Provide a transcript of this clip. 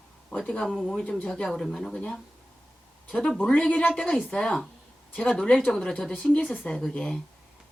어디 가면 몸이 좀 저기 하고 그러면은 그냥 저도 물로 해결할 때가 있어요. 제가 놀랄 정도로 저도 신기했었어요, 그게.